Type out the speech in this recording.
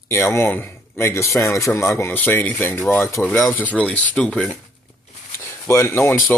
Yeah, I won't make this family friendly. I'm not going to say anything derogatory, but that was just really stupid. But no one stole.